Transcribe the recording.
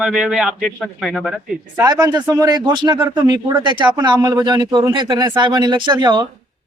वेळोवेळी अपडेट पण महिनाभरात येईल. साहेबांच्या समोर एक घोषणा करतो मी, पुढे त्याची आपण अंमलबजावणी करू नाही तर नाही, साहेबांनी लक्षात घ्यावं.